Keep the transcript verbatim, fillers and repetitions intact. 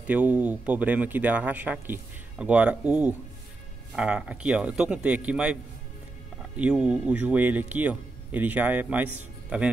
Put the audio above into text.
Ter o problema aqui dela rachar aqui. Agora o a, aqui, ó, eu tô com T aqui, mas e o, o joelho aqui, ó, ele já é mais, tá vendo?